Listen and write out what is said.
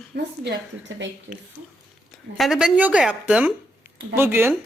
Nasıl bir aktivite bekliyorsun? Yani ben yoga yaptım bugün.